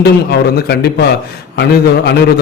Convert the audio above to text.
அவர் வந்து கண்டிப்பாக அனிருத்.